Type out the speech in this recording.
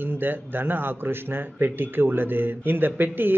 இந்த தன ஆக்ரோஷன பெட்டிக்கு உள்ளது. இந்த பெட்டி